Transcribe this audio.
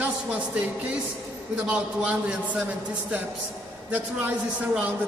Just one staircase with about 270 steps that rises around.